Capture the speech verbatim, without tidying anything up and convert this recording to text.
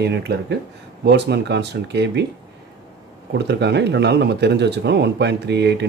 யூனிட்டில் இருக்குது. Boltzmann constant KB கொடுத்துருக்காங்க, இல்லைனாலும் நம்ம தெரிஞ்சு வச்சுக்கணும். One point three eight.